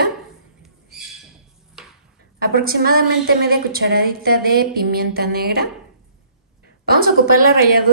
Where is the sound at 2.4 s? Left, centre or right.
Right.